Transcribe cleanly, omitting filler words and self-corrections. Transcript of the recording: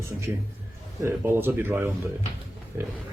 Olsun ki, balaca bir rayondur.